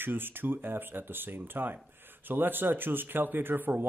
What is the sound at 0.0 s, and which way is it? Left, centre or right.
Speech, right.